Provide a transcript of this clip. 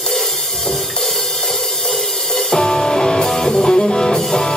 (no speech)